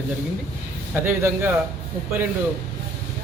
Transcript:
జరిగింది. అదేవిధంగా 32.